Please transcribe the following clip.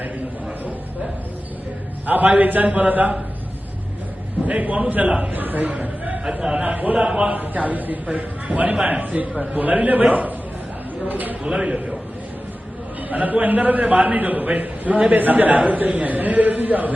હા ભાઈ, વેચાણ પર હતા. એ કોનું છે લા? અચ્છા, અને આ ખોલ આપવા. ચાવી સીટ પર. કોની પાસે? સીટ પર. બોલાવી લે ભાઈ, બોલાવી લે કેવો. અને તું અંદર જ રહે, બહાર નહીં જતો ભાઈ. તું અહીંયા બેસી જા. બેસી જાઓ.